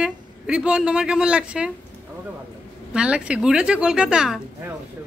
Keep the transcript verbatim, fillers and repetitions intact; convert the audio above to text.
রিপন, তোমার কেমন লাগছে? আমাকে ভালো লাগছে। ভালো লাগছে। ঘুরেছো কলকাতা? হ্যাঁ, অবশ্যই।